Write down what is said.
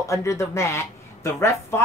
Under the mat. The ref